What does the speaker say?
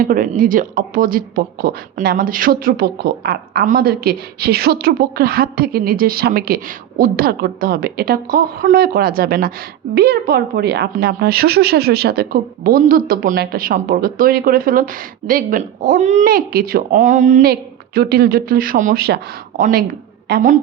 করে নিজের অপোজিট পক্ষ, মানে আমাদের শত্রুপক্ষ, আর আমাদেরকে সেই শত্রুপক্ষের হাত থেকে নিজের স্বামীকে উদ্ধার করতে হবে, এটা কখনোই করা যাবে না। বিয়ের পরপরই আপনি আপনার শ্বশুর শাশুড়ির সাথে খুব বন্ধুত্বপূর্ণ একটা সম্পর্ক তৈরি করে ফেলুন, দেখবেন অনেক কিছু, অনেক জটিল জটিল সমস্যা, অনেক এমন।